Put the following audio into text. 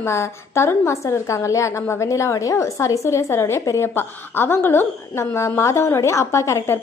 நம்ம தருண் மாஸ்டர் இருக்காங்க இல்லையா, நம்ம வெண்ணிலாவுடைய சாரி சூர்யா சாரோடைய பெரியப்பா, அவங்களும் நம்ம மாதவனுடைய அப்பா கேரக்டர்.